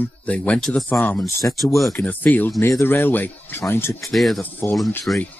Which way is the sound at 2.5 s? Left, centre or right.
Left.